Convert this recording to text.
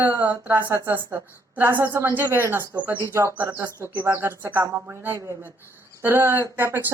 त्रासाचं असतं. त्रासाचं म्हणजे वेळ नसतो, कधी जॉब करत असतो किंवा घरच्या कामामुळे नाही वेळ मिळत. तर त्यापेक्षा.